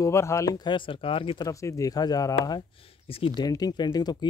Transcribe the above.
Overhauling है, सरकार की तरफ से देखा जा रहा है। इसकी डेंटिंग पेंटिंग तो की।